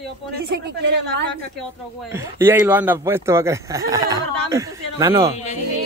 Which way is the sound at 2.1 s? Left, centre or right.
Centre.